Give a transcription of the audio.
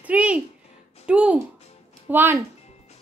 3, 2, 1।